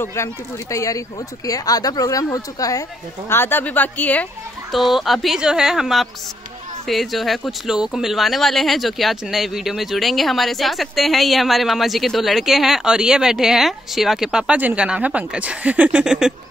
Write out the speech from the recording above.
Programme की पूरी तैयारी हो चुकी है, आधा प्रोग्राम हो चुका है, आधा भी बाकी है। तो अभी जो है हम आप से जो है कुछ लोगों को मिलवाने वाले हैं जो कि आज नए वीडियो में जुड़ेंगे हमारे साथ। देख सकते हैं ये हमारे मामा जी के दो लड़के हैं और ये बैठे हैं शिवा के पापा जिनका नाम है पंकज।